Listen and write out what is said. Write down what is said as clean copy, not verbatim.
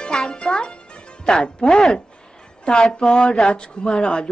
তারপর? তারপর রাজকুমার আলো।